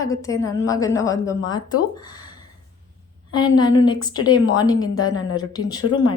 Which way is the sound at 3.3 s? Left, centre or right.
Centre.